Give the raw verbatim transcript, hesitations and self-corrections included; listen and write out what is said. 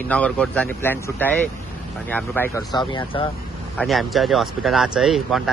नगरकोट जाने प्लान छुट्याए। अनि हाम्रो बाइकहरू सब यहाँ छ। अनि हामी चाहिँ अहिले हस्पिटल आएको छ है बन्टा।